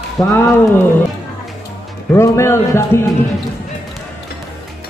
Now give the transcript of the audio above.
Foul. Romel Dati.